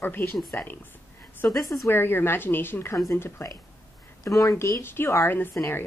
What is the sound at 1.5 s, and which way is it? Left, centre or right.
Speech, left.